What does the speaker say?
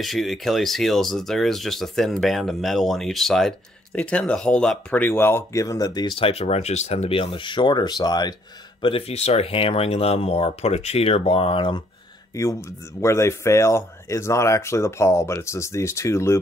Issue Achilles heels is that there is just a thin band of metal on each side. They tend to hold up pretty well, given that these types of wrenches tend to be on the shorter side. But if you start hammering them or put a cheater bar on them, where they fail is not actually the pawl, but it's just these two